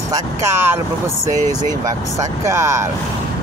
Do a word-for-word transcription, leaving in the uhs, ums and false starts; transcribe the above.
Custar caro pra vocês, hein? Vai custar caro.